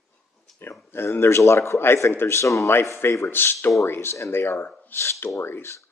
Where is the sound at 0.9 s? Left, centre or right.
Left.